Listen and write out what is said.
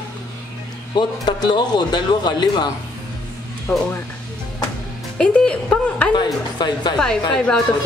Oh, tatlo ako, dalawa ka, lima. Oo nga. Hindi, pang ano? 5, 5, 5. 5 out of